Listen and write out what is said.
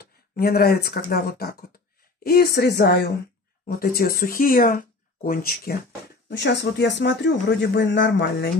Мне нравится, когда вот так вот. И срезаю вот эти сухие кончики. Ну, сейчас вот я смотрю, вроде бы нормально.